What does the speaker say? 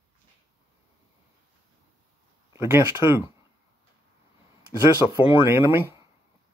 Against who? Is this a foreign enemy?